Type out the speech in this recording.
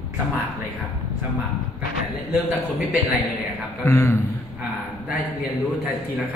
สมัครเลยครับ สมัครตั้งแต่เริ่มจากคนไม่เป็นอะไรเลยอะครับ ก็เลย ได้เรียนรู้ทีละ